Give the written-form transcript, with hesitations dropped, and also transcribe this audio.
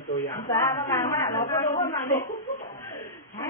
Sa, ba ma, lo ko do ma ni.